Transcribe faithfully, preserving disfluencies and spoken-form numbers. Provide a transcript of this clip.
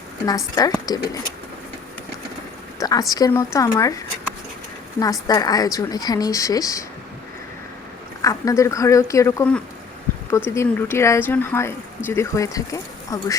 নাস্তার টেবিলে। তো আজকের মতো আমার নাস্তার আয়োজন এখানেই শেষ। আপনাদের ঘরেও কি এরকম প্রতিদিন রুটির আয়োজন হয়? যদি হয়ে থাকে অবশ্যই।